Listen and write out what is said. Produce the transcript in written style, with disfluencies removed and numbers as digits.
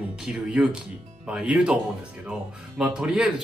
に着る勇気、まあいると思うんですけど、まあとりあえず。